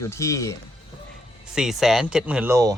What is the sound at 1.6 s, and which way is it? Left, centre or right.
Speech, centre.